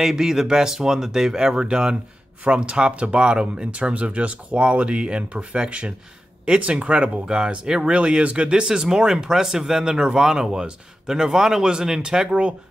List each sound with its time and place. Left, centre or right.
0.0 s speech: centre